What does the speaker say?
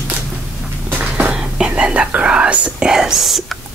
And then the cross is